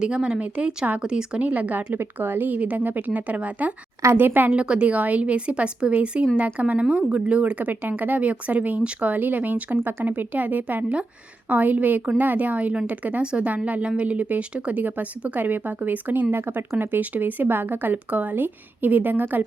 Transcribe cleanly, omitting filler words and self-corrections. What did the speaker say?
కొద్దిగా మనమైతే చాకు తీసుకొని ఇలా ఘాట్లు పెట్టుకోవాలి. ఈ విధంగా పెట్టిన తర్వాత అదే ప్యాన్లో కొద్దిగా ఆయిల్ వేసి పసుపు వేసి ఇందాక మనము గుడ్లు ఉడకపెట్టాం కదా, అవి ఒకసారి వేయించుకోవాలి. ఇలా వేయించుకొని పక్కన పెట్టి అదే ప్యాన్లో ఆయిల్ వేయకుండా అదే ఆయిల్ ఉంటుంది కదా, సో దానిలో అల్లం వెల్లుల్లి పేస్ట్, కొద్దిగా పసుపు, కరివేపాకు వేసుకొని ఇందాక పట్టుకున్న పేస్ట్ వేసి బాగా కలుపుకోవాలి. ఈ విధంగా.